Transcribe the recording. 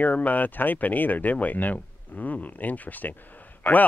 Hear him typing either, did we? No. Interesting. Well,